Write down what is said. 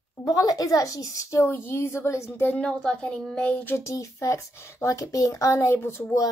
While it is actually still usable, there's not like any major defects, like it being unable to work.